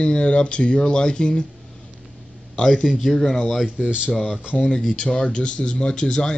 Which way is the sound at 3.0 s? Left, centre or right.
Centre.